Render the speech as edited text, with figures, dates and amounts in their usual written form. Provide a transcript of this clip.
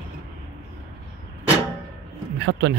نحطهم.